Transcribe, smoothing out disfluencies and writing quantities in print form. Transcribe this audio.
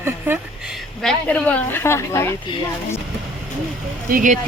Back तर बघितली. ती घेत.